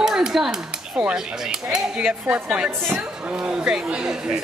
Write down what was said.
Four is done. 4. You get 4 points. Great.